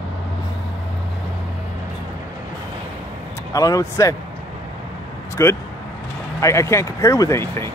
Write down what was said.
I don't know what to say. It's good. I can't compare with anything.